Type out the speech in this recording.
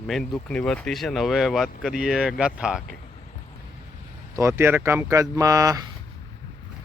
Main દુઃખની વાત એ છે ને. હવે વાત કરીએ ગાથા આખી, તો અત્યારે કામકાજમાં.